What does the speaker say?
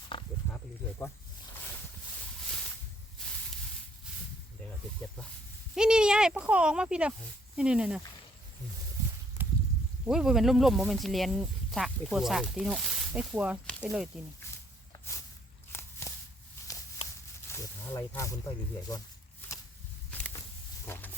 เดี๋ยวหาไปเรื่อยๆก่อน เดี๋ยวเราจะเจ็บละ นี่นี่นี่ไอ้ปลาคอออกมาพี่แล้ว นี่นี่นี่นี่ อุ้ยบ่เป็นล่มๆบ่เป็นสิเลียนสะทัวสะตีโนไปทัวไปเลยตีนี่ เดี๋ยวหาอะไรทางคนไปเรื่อยๆก่อน